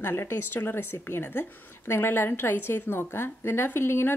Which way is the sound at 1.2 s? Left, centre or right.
Left.